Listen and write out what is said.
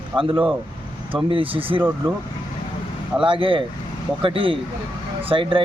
అందులో 9 సిసి రోడ్లు, అలాగే ఒకటి సైడ్.